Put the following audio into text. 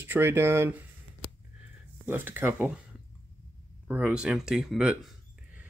Tray done. Left a couple rows empty, but